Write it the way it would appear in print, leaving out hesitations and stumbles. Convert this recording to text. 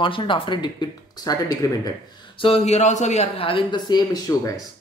Constant after it started decremented. So here also we are having the same issue, guys.